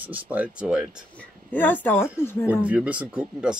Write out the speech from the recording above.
Es ist bald soweit. Ja, es dauert nicht mehr lang. Und wir müssen gucken, dass